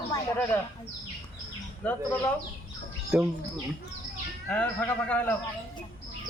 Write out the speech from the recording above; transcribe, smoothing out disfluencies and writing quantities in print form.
যাও, তোমরা যাও। তো হ্যাঁ, ফাঁকা ফাঁকা হলো।